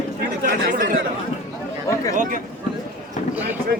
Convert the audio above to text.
Okay.